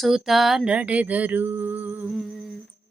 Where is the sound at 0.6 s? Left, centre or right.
Right.